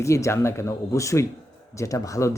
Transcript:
যান না কেন, অবশ্যই যেটা ভালো।